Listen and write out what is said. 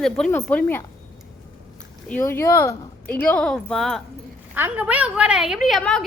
பொறுமையா பொறுமையா. ஐயோ ஐயோ ஐயோ, வா. அங்கே போய் உட்கார. எப்படி அம்மாவுக்கு?